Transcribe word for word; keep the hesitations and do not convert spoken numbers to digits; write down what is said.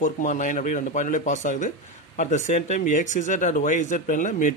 Four comma nine அப்படி ரெண்டு பாயிண்ட்லேயே pass ஆகுது. At the same time X Z and Y Z பிளேனில் meet.